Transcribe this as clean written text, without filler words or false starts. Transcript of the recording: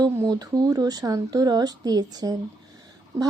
মধুর ও শান্ত রস দিয়েছেন।